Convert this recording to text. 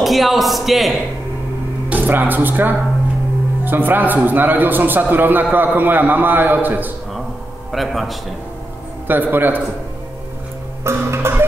Odkiaľ ste? Z Francúzska? Som Francúz, narodil som sa tu rovnako ako moja mama aj otec. No, prepáčte. To je v poriadku.